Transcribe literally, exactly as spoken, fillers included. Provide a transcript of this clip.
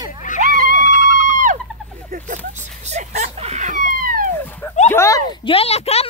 Yo, yo en la cama.